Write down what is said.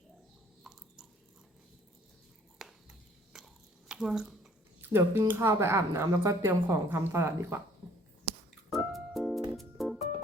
ว่า เดี๋ยวกินข้าวไปอาบน้ำแล้วก็เตรียมของทำสลัดดีกว่า